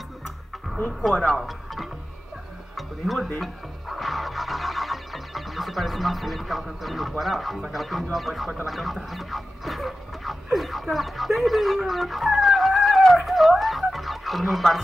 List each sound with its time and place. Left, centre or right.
1.0 s speech: centre
3.9 s music: centre
8.6 s duck: centre